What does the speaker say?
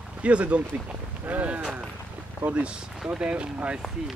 Here they don't pick. For this. So they, I see.